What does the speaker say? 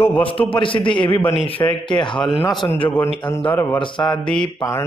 તો વસ્તુ પરિસ્થિતિ એવી બની છે કે હાલના સંજોગોની અંદર વરસાદી પાણી.